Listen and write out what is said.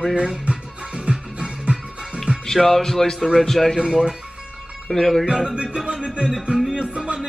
Over here. She obviously likes the red jacket more than the other guy.